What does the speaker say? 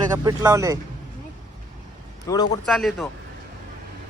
का पीठ लावले? एवढं कुठं चालले तो?